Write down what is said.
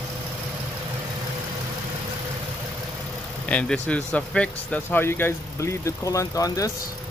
And this is a fix. That's how you guys bleed the coolant on this.